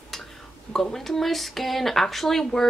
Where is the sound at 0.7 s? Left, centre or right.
Centre.